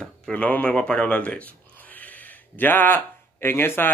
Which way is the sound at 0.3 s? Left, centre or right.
Left.